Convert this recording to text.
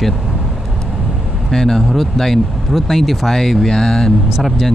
Shit. Ayan o, Route 9, Route 95, yan. Masarap dyan.